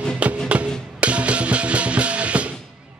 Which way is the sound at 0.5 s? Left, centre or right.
Right.